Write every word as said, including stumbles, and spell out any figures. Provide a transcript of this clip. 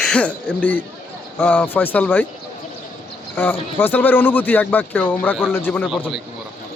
MD Faisal ভাই। আহ, ফয়সাল ভাইয়ের অনুভূতি এক বাক্যে, ওমরা করলে জীবনের প্রথম।